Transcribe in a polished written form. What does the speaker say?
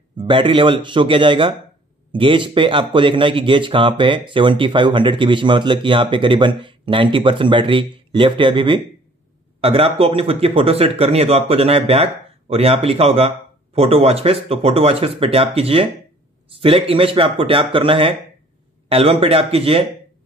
Battery level show किया जाएगा। Gauge पे आपको देखना है कि गेज कहाँ पे है, 75-100 के बीच में, मतलब कि यहाँ पे करीबन 90% बैटरी लेफ्ट है अभी भी। अगर आपको अपनी खुद की फोटो सेट करनी है तो आपको जाना है बैक और यहाँ पे लिखा होगा photo watch face, तो photo watch face पे टैप कीजिए। सिलेक्ट इमेज पे आपको टैप करना है, एल्बम पे टैप कीजिए।